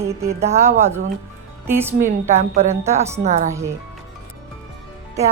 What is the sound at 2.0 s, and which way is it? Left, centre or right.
Speech, centre.